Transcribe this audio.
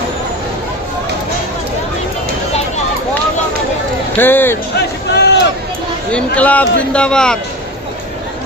ঠিক, ইনকলাব জিন্দাবাদ।